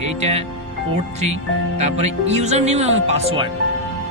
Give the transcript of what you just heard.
এইটা পোর্ট 3, তারপরে user name এবং পাসওয়ার্ড।